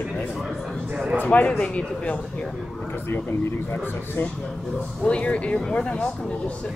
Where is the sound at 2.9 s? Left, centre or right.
Left.